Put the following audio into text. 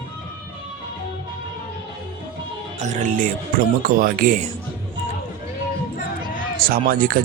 ಅದರಲ್ಲಿ ಪ್ರಮುಖವಾಗಿ ಸಾಮಾಜಿಕ.